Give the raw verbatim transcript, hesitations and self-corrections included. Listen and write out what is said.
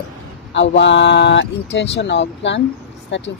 Our intention, our plan, starting.